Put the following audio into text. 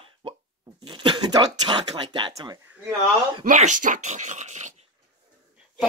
Don't talk like that to me. Yeah. Marsh, stop talking like that.